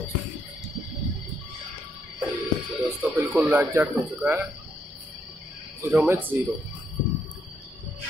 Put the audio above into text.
दोस्तों बिल्कुल एग्जैक्ट हो चुका है, 0 में 0।